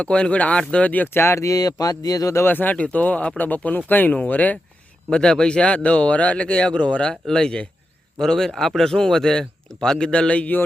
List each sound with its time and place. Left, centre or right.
0.0 s speech: left
1.0 s speech: left
2.4 s speech: left
2.7 s speech: left
5.1 s speech: centre
7.1 s speech: centre
10.1 s speech: left